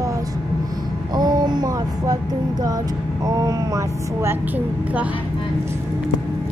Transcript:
Oh my fucking god. Oh my fucking god.